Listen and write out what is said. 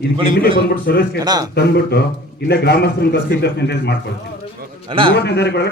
ಇದಕ್ಕೆ ಇಮಿಡಿಯೇಟ್ ಬಂದ್ಬಿಟ್ಟು ಸರ್ವಿಸ್ ತಂದ್ಬಿಟ್ಟು ಇಲ್ಲೇ ಗ್ರಾಮಸ್ಥರನ್ನ ಕರೆಸಿ ಇಲ್ಲೇ ಫೈನಲೈಸ್ ಮಾಡ್ಕೊಳ್ತೀನಿ. 30ನೇ ತಾರೀಕು ಒಳಗಡೆ.